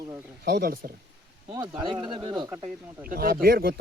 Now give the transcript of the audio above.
ಹೌದಲ್ಲ ಸರ್? ಹ್ಞೂ, ಬಾಳೆ ಗಿಡದ ಬೇರು. ಆ ಬೇರ್ ಗೊತ್ತ.